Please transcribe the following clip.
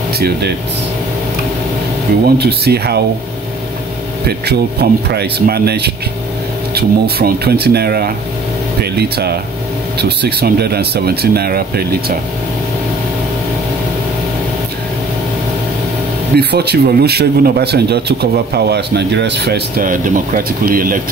Till date. We want to see how petrol pump price managed to move from 20 naira per liter to 670 naira per liter. Before Chief Olusegun Obasanjo took over power as Nigeria's first democratically elected